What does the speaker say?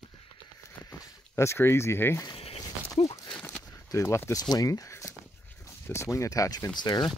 That's crazy, hey? Whew. They left the swing attachments there.